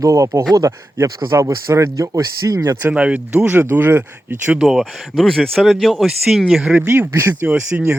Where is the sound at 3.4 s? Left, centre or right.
Right.